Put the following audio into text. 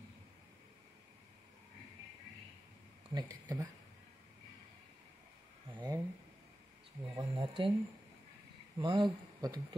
Connected na ba? Ayan. Subukan natin magpatugtog.